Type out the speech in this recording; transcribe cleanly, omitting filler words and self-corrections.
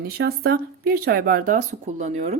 Nişasta, 1 çay bardağı su kullanıyorum.